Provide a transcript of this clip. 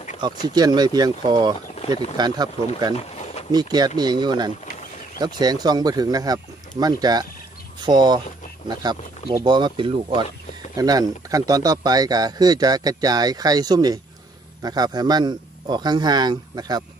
ออกซิเจนไม่เพียงพอ เฮ็ดให้การทับถมกัน มีแก๊สมีหยังอยู่นั่น กับแสงส่องบ่ถึงนะครับ มันจะฝ่อนะครับ บ่มาเป็นลูกอ๊อด ดังนั้นขั้นตอนต่อไปก็คือจะกระจายไข่ซุมนี่นะครับ ให้มันออกห่างๆ นะครับ